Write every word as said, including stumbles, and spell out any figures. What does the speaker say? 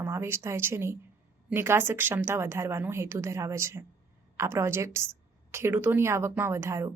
સમાવેશ થાય છે ની નિકાસ ક્ષમતા વધારવાનો હેતુ ધરાવે છે. આ પ્રોજેક્ટ્સ ખેડૂતોની આવકમાં વધારો.